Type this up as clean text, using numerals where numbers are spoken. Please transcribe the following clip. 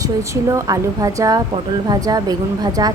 হয়েছিল আলু ভাজা, পটল ভাজা, বেগুন ভাজা।